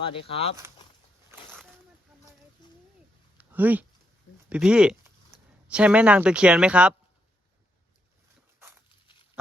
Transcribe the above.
วัสดีครับ เฮ้ย พี่ๆ ใช่แม่นางตะเคียนไหมครับ?